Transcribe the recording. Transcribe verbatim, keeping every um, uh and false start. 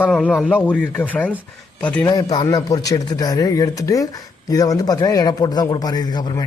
நல்லா நல்லா ஊறி இருக்கு ஃப்ரெண்ட்ஸ். பார்த்தீங்கன்னா இப்போ அண்ணன் பொரிச்சு எடுத்துட்டாரு. எடுத்துட்டு இதை வந்து பார்த்தீங்கன்னா எடை போட்டு தான் கொடுப்பாரு இதுக்கப்புறமே.